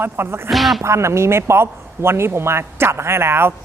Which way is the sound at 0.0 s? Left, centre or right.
Right.